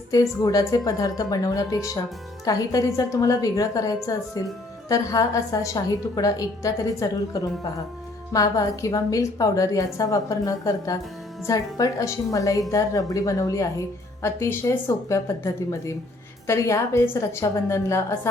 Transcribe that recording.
तेच गोडाचे पदार्थ बनवण्यापेक्षा काहीतरी जर तुम्हाला वेगळं करायचं असेल तर हा असा शाही तुकडा एकदा तरी जरूर करून पहा. मावा किंवा मिल्क पावडर याचा वापर न करता झटपट अशी मलाईदार रबडी बनवली आहे अतिशय सोप्या पद्धतीमध्ये. तर यावेळेस रक्षाबंधनला असा